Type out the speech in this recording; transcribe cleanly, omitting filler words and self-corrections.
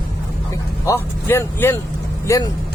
อ๋อเรียน